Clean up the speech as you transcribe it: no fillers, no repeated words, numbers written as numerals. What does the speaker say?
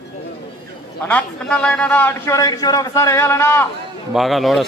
అన్నా, చిన్న లైన్ అన్నా, అటు చివర ఇటు చివర ఒకసారి వేయాలన్నా. బాగా లోడ్.